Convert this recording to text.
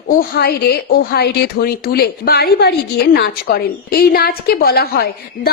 ও high রে ও high রে ধ্বনি তুলে বাড়ি বাড়ি গিয়ে নাচ করেন। এই নাচকে বলা হয়।